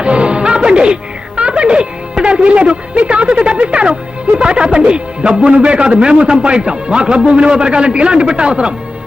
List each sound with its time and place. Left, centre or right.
0.0 s music: right
1.4 s speech: right